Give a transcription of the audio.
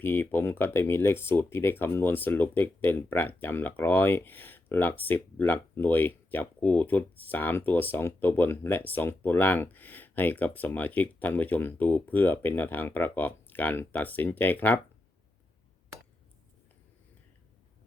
ผมก็ได้มีเลขสูตรที่ได้คำนวณสรุปเลขเด่นประจำหลักร้อย หลักสิบหลักหน่วยจับคู่ชุด 3 ตัว 2 ตัวบนและ 2 ตัวล่าง ให้กับสมาชิกท่านผู้ชมดูเพื่อเป็นแนวทางประกอบการตัดสินใจครับ